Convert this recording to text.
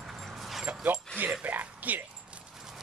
No, no, get it back. Get it.